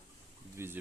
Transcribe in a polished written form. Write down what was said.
Дві.